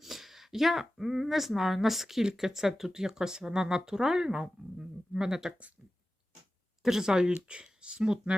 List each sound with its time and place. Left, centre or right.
0.0 s speech: centre
6.8 s speech: centre